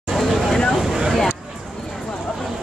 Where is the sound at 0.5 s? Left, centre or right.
Centre.